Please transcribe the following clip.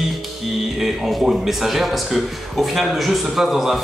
Qui est en gros une messagère, parce que au final le jeu se passe dans un